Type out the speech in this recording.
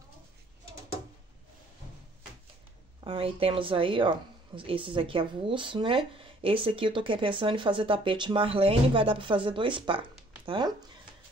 Aí temos aí, ó, esses aqui avulso, né? Esse aqui eu tô pensando em fazer tapete Marlene, vai dar pra fazer dois par, tá?